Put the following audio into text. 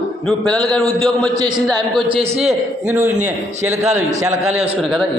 నువ్వు పిల్లలు కానీ ఉద్యోగం వచ్చేసింది, ఆమెకు వచ్చేసి ఇంక నువ్వు శిలకాలు వేసుకున్నావు కదా.